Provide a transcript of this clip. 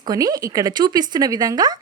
కొని ఇక్కడ చూపిస్తున్న విధంగా.